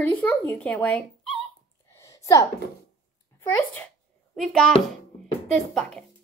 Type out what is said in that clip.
Pretty sure you can't wait. So, first, we've got this bucket.